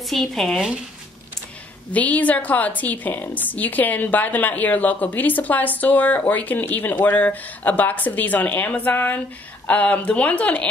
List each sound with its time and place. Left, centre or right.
0.0 s speech: centre
1.9 s a woman's voice: left